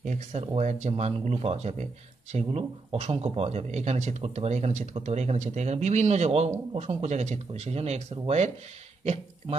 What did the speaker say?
X আর ওয়াইয়ের যে মানগুলো পাওয়া যাবে সেগুলো অসংখ্য পাওয়া যাবে। এখানে ছেদ করতে পারে, এখানে ছেদ করতে পারে, এখানে ছেদ, এখানে বিভিন্ন জায়গায় অসংখ্য জায়গায় ছেদ করে। সেই জন্য এক্স আর ওয়াইয়ের এক।